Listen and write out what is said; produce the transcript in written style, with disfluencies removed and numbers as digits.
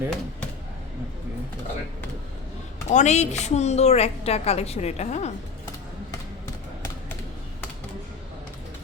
অনেক সুন্দর একটা কালেকশন এটা। হ্যাঁ।